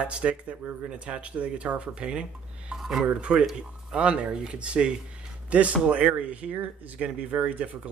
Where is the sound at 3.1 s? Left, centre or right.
Right.